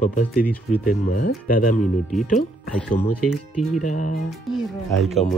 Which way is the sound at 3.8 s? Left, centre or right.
Left.